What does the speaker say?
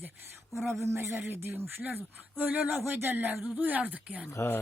Ora bir mezar edilmişler. Öyle laf ederlerdi, duyardık yani. Ha.